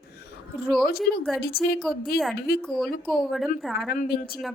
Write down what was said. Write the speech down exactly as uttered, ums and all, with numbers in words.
రోజులు గడిచేకొద్దీ అడవి కోలుకోవడం ప్రారంభించినప్పుడు.